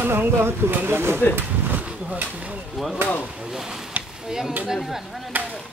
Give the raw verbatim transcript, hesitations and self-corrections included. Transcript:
Aho ngaho tubanza. Oya, muzane hano, hano.